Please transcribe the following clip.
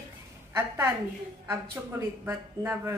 A ton of chocolate but never.